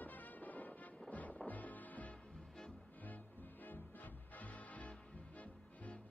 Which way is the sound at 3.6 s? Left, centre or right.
Left.